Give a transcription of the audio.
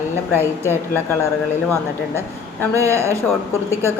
നല്ല ബ്രൈറ്റ് ആയിട്ടുള്ള കളറുകളിൽ വന്നിട്ടുണ്ട്. നമ്മൾ ഷോർട്ട് കുർത്തിക്കൊക്കെ.